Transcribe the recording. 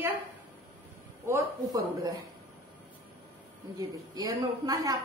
और ऊपर उठ गए। ये देखिए एयर में उठना है।